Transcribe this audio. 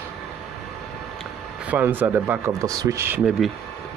Fans at the back of the switch, maybe.